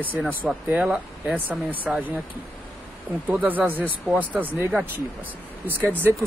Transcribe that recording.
Na sua tela essa mensagem aqui, com todas as respostas negativas. Isso quer dizer que o